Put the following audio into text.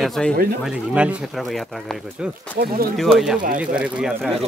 चाहिँ मैले हिमाली क्षेत्रको यात्रा गरेको छु। त्यो अहिले हामीले गरेको यात्राहरू।